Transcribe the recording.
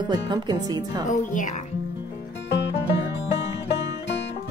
Look like pumpkin seeds, huh? Oh yeah.